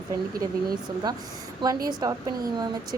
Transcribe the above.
ஃப்ரெண்டுக்கிட்ட தினேஷ் சொல்கிறான். வண்டியை ஸ்டார்ட் பண்ணி இவன் வச்சு.